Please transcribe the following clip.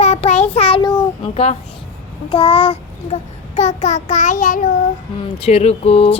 పైసలు. ఇంకా? కాయలు. చెరుకు.